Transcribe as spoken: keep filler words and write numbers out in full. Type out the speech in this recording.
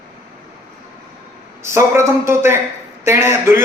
સૌપ્રથમ તો તે તેણે દુર્યોધન.